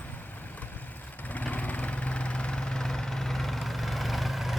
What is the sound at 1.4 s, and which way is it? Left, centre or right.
Vehicle, left.